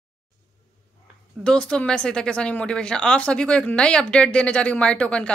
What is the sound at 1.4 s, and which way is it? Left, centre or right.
Speech, centre.